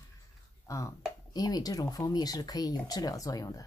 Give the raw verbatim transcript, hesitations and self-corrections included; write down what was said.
嗯，因为这种蜂蜜是可以有治疗作用的。